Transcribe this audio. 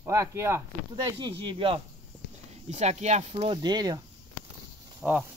Olha aqui, ó. Isso tudo é gengibre, ó. Isso aqui é a flor dele, ó. Ó.